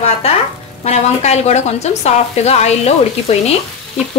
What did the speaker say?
తర్వాత మన వంకాయలు కూడా కొంచెం సాఫ్ట్గా ఆయిల్లో ఉడికిపోయినాయి. ఇప్పుడు.